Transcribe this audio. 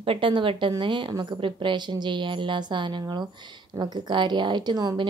പെട്ടെന്ന് പെട്ടെന്ന് നമുക്ക് പ്രിപ്പറേഷൻ ചെയ്യാം. എല്ലാ സാധനങ്ങളും നമുക്ക് കാര്യമായിട്ട് നോമ്പിന്.